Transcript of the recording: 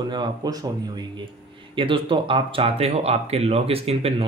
आपको शो नहीं होगी। ये दोस्तों आप चाहते हो आपके लॉक स्क्रीन पे।